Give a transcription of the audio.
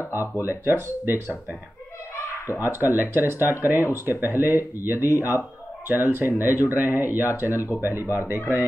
आप वो लेक्चर्स देख सकते हैं। तो आज का लेक्चर स्टार्ट करें उसके पहले यदि आप चैनल से नए जुड़ रहे हैं या चैनल को पहली बार देख रहे हैं।